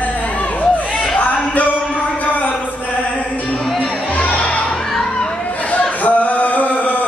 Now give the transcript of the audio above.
I know my God will stand.